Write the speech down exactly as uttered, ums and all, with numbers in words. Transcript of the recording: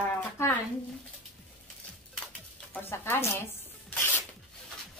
Sa can or sa canes.